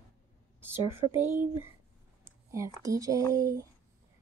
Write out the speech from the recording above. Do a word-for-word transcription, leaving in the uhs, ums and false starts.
Surfer Babe, F D J.